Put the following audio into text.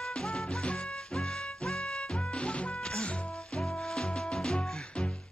(no speech)